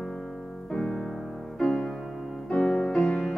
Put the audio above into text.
(no speech)